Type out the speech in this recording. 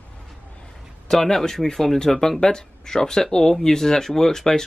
Dinette, which can be formed into a bunk bed, straight opposite, or used as actual workspace.